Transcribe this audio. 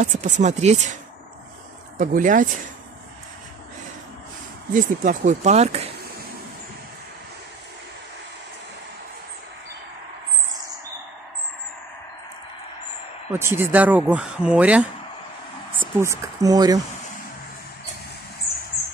Посмотреть, погулять. Здесь неплохой парк. Вот через дорогу море, спуск к морю.